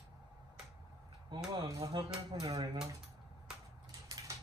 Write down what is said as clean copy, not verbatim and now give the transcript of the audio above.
Hold on, I'll help you open it right now.